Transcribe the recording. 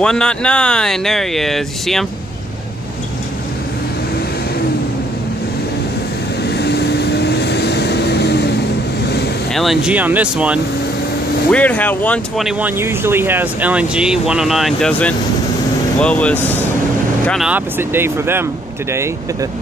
109, there he is. You see him? LNG on this one. Weird how 121 usually has LNG, 109 doesn't. Well, it was kind of opposite day for them today.